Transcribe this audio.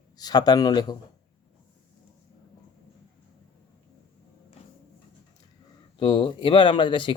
57 লেখো। তো এবার আমরা যেটা শিখ।